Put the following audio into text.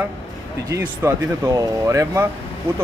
Την κίνηση στο αντίθετο ρεύμα, ούτως.